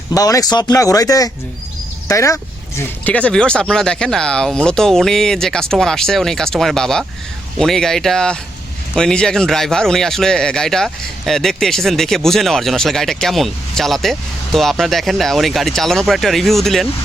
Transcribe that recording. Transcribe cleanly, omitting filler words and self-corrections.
বা অনেক সফট না ঘোরাইতে, তাই না? ঠিক আছে ভিউয়ার্স, আপনারা দেখেন, মূলত উনি যে কাস্টমার আসছে উনি কাস্টমারের বাবা। উনি গাড়িটা, উনি নিজে একজন ড্রাইভার, উনি আসলে গাড়িটা দেখতে এসেছেন, দেখে বুঝে নেওয়ার জন্য আসলে গাড়িটা কেমন চালাতে। তো আপনারা দেখেন, উনি গাড়ি চালানোর পর একটা রিভিউ দিলেন।